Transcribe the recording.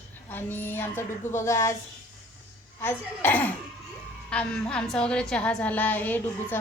आणि आमचा डुग्गू बघा, आज आज आमचा वगैरे चहा झाला आहे डुग्गूचा.